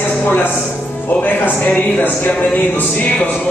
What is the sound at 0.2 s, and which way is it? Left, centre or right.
A man's voice, left.